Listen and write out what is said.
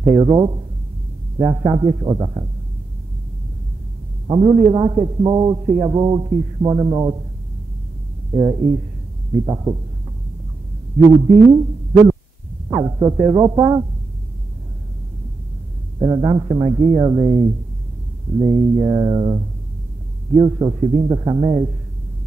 פירות, ועכשיו יש עוד אחת. אמרו לי רק אתמול שיבואו כ-800 איש מבחוץ. יהודים ולא ארצות אירופה. בן אדם שמגיע לגיל של 75.